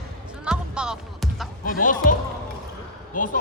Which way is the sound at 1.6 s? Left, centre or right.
Left.